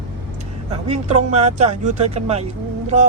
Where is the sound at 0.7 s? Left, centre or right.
Centre.